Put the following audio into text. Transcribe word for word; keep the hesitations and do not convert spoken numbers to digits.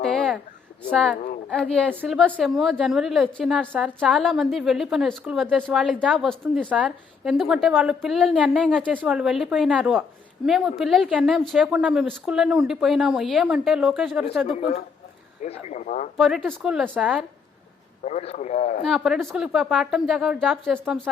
అంటే సార్, అది సిలబస్ ఏమో జనవరిలో ఇచ్చినారు సార్. చాలా మంది వెళ్ళిపోయినారు స్కూల్ వదిలేసి. వాళ్ళకి జాబ్ వస్తుంది సార్. ఎందుకంటే వాళ్ళు పిల్లల్ని అన్యాయంగా చేసి వాళ్ళు వెళ్ళిపోయినారు. మేము పిల్లలకి అన్యాయం చేయకుండా మేము స్కూల్లోనే ఉండిపోయినాము. ఏమంటే లోకేష్ గారు చదువుకు ఏ స్కూల్ అమ్మా? ప్రైవేట్ స్కూల్లో సార్. ప్రైవేట్ స్కూలా? Private school part time job job చేస్తాం సార్.